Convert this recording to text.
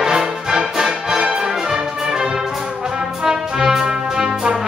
(no speech)